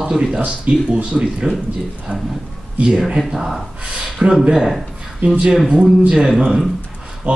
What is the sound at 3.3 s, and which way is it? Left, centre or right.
Speech, centre.